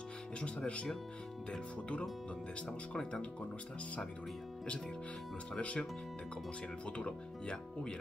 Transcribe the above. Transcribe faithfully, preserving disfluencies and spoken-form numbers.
Es nuestra versión del futuro donde estamos conectando con nuestra sabiduría. Es decir, nuestra versión de como si en el futuro ya hubiera.